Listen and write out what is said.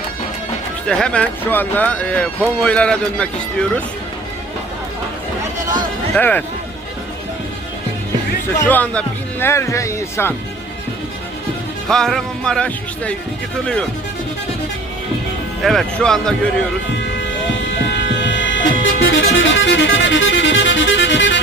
İşte hemen şu anda konvoylara dönmek istiyoruz. Evet. İşte şu anda binlerce insan. Kahramanmaraş işte yıkılıyor. Evet, şu anda görüyoruz.